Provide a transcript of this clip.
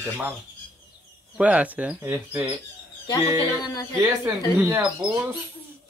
Es malo. Puede ser. ¿Qué sentía vos?